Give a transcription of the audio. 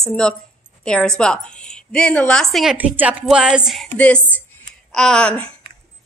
Some milk there as well. Then the last thing I picked up was this.